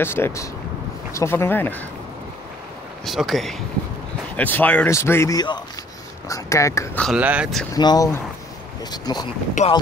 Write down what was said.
Stuks. Dat is gewoon fucking weinig. Dus oké. Let's fire this baby up. We gaan kijken. Geluid, knal. Heeft het nog een bepaald